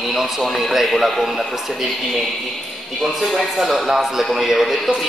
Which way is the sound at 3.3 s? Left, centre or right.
Centre.